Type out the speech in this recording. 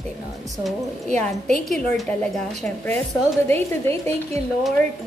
Nun. So, yan. Thank you, Lord, talaga. Syempre, so the day today, thank you, Lord.